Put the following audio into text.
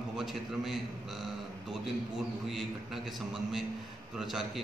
भोपा क्षेत्र में 2 दिन पूर्व हुई एक घटना के संबंध में दुराचार की।